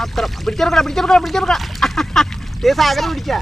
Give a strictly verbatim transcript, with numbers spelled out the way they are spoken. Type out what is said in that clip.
മാത്രം. പിടിച്ചെടുക്കണം, പിടിച്ചെടുക്കണം, പിടിച്ചെടുക്കണം. ദേ സാഗരം പിടിച്ചാ.